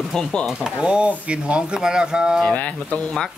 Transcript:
ม่วง โอ้กลิ่นหอมขึ้นมาแล้วครับ เห็นไหมมันต้องมัก